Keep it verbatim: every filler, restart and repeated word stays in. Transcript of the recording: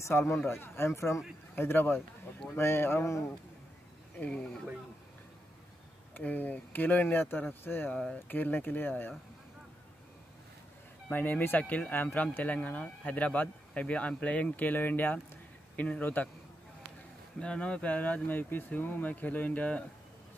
Salman Raj. I am from Hyderabad. मैं हम खेलो India तरफ से खेलने के लिए आया। My name is Akhil. I am from Telangana, Hyderabad. I am playing Khelo India in Rohtak. मेरा नाम है प्यारेराज, मैं यूपी से हूँ। मैं खेलो इंडिया।